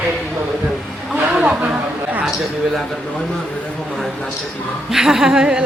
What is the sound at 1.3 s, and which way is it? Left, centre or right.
Chatter, centre.